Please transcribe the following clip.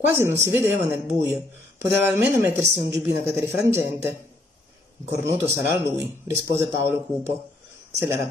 Quasi non si vedeva nel buio. Poteva almeno mettersi un giubbino catarifrangente. Un cornuto sarà lui, rispose Paolo cupo. Se l'era.